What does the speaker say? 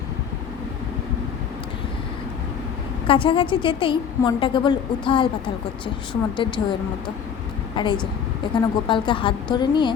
কাছাকাছি যেতেই মনটা কেবল উথাল পাথাল করছে সমুদ্রের ঢেউয়ের মতো। আর এই যে এখানে গোপালকে হাত ধরে নিয়ে।